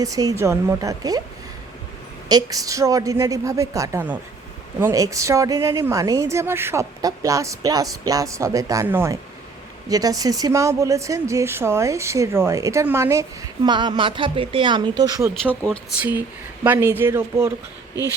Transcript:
সেই জন্মটাকে এক্সট্রাঅর্ডিনারিভাবে কাটানোর। এবং এক্সট্রাঅর্ডিনারি মানেই যে আমার সবটা plus plus plus হবে তা নয়। যেটা সিসিমাও বলেছেন, যে সয় সে রয়। এটার মানে মাথা পেতে আমি তো সহ্য করছি বা নিজের ওপর ইস।